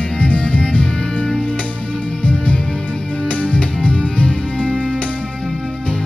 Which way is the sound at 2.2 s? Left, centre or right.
Left.